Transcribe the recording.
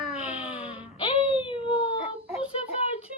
Eyvah! Bu sefer tüm